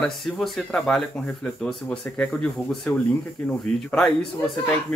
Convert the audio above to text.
Se você trabalha com refletor, se você quer que eu divulgue o seu link aqui no vídeo, para isso você tem que me